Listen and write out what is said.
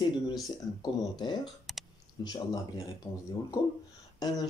De me laisser un commentaire ان شاء الله ب les réponses ديالكم. أنا.